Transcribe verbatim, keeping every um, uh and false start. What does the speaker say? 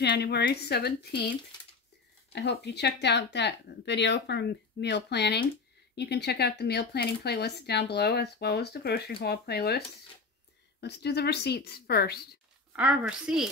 January seventeenth. I hope you checked out that video for meal planning. You can check out the meal planning playlist down below as well as the grocery haul playlist. Let's do the receipts first. Our receipt.